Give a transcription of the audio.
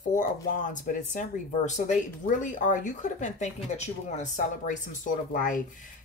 Four of Wands, but it's in reverse. So they really are. You could have been thinking that you were going to celebrate some sort of like